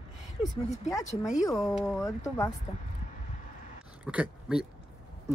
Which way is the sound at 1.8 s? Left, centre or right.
Centre.